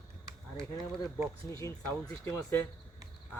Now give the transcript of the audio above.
আর এখানে আমাদের box machine, sound system আছে।